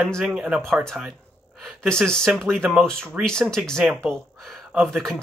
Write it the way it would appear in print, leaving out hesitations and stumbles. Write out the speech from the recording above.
Cleansing and apartheid. This is simply the most recent example of the